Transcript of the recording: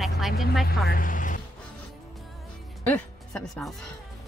I climbed in my car. Ugh, something smells.